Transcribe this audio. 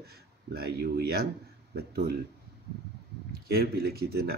Melayu yang betul. Okey, bila kita nak